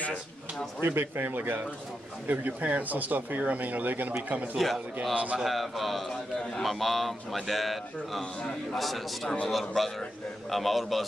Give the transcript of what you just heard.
You're a big family guy. Are your parents and stuff here? I mean, are they going to be coming to a lot of the games? I have my mom, my dad, my sister, my little brother. My older brother's